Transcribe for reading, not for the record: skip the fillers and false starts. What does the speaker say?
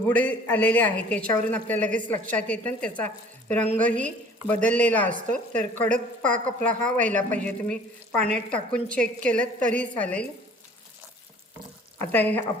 बुडे आलेले आहेत, त्याच्यावरून आपल्याला लगेच लक्षात येतं आणि त्याचा रंगही बदललेला असतो. तर कडक पाक आपला हा व्हायला पाहिजे. तुम्ही पाण्यात टाकून चेक केलं तरी चालेल. आता हे.